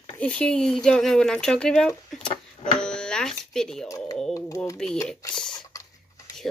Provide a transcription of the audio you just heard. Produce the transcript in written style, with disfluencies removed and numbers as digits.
If you don't know what I'm talking about, last video will be it.